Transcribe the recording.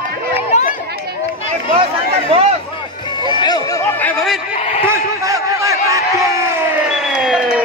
Bos, santai bos. Ayo, ayo Bawin. Terus, ayo.